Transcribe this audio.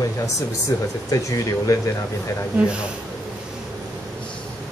一下，适不适合再继续留任在那边台大医院哈。